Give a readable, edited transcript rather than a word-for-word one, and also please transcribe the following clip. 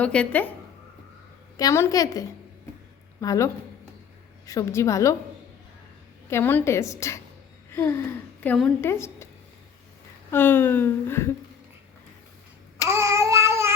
খেতে কেমন? খেতে ভালো? সবজি ভালো? কেমন টেস্ট? কেমন টেস্ট?